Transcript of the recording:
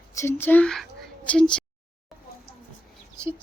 ಚಂಚ ಚಂಚ.